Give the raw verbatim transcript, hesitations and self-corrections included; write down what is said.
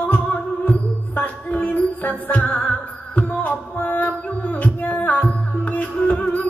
นสัตว์ลิ้นสัตว์สา มอบความยุ่งยากหยิก